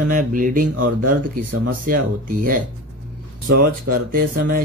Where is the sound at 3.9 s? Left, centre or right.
Right.